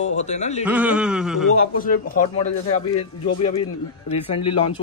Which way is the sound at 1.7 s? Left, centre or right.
Left.